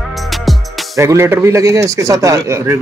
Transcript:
Regulator भी लगेगा इसके साथ?